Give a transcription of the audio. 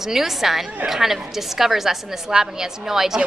New son kind of discovers us in this lab and he has no idea.